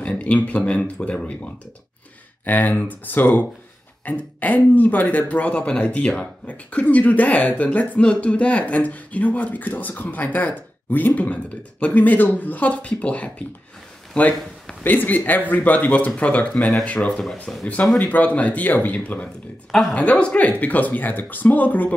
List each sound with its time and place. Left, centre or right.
0.0 s speech: centre
17.1 s speech: centre
17.9 s speech: left